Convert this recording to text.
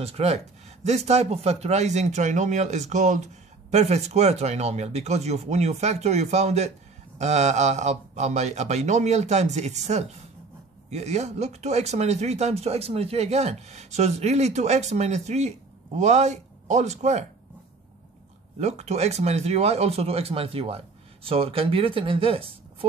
Is correct. This type of factorizing trinomial is called perfect square trinomial because when you factor, you found it a binomial times itself. Yeah, look, 2x minus 3 times 2x minus 3 again. So it's really 2x minus 3y all square. Look, 2x minus 3y, also 2x minus 3y. So it can be written in this.